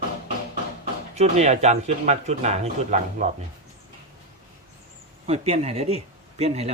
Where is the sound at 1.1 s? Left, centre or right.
Right.